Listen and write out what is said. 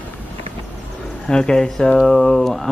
Okay, so